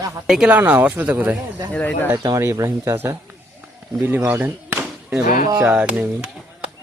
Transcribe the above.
একে লাও না, অসুবিধা কোথায়? তোমার ইব্রাহিম চাচা, বিলি বাউডেন এবং চার নেমি।